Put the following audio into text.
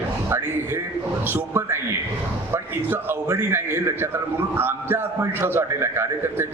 आणि हे सोपं नाहीये, पण इतकं अवघडही नाही हे लक्षात आलं. म्हणून आमच्या आत्मविश्वास वाढलेला आहे कार्यकर्त्यांच्या.